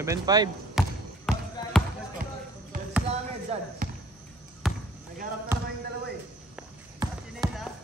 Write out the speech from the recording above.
7-5. Judge namin, judge. Nagharap na naman yung dalawa eh. Chinela.